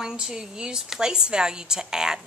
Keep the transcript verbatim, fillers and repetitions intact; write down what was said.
Going to use place value to add.